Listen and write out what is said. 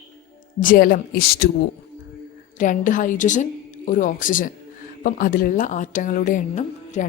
ജലം H2O, 2 hydrogen 1 oxygen. അപ്പം അതിലുള്ള ആറ്റങ്ങളുടെ എണ്ണം.